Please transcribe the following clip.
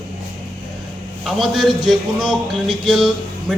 আমাদের যে কোনো ক্লিনিক্যাল।